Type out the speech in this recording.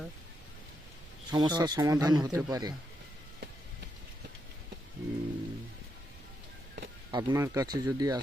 সমস্যার সমাধান হতে পারে। আপনার কাছে যদি।